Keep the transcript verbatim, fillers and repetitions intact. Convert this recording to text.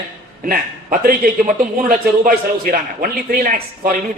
என்ன பத்திரிகைக்கு மட்டும் மூணு லட்சம் ரூபாய் செலவு செய்றாங்க. Only three lakhs for.